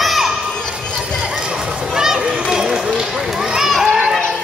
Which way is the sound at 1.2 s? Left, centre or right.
Right.